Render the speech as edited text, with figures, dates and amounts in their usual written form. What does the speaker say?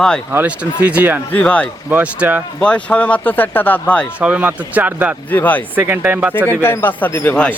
ভাই। Holstein Friesian. জি ভাই। বয়সটা? বয়স সবে মাত্র 4টা দাঁত ভাই। সবে মাত্র 4 দাঁত। জি ভাই। সেকেন্ড টাইম বাচ্চা দিবে। সেকেন্ড টাইম বাচ্চা দিবে ভাই।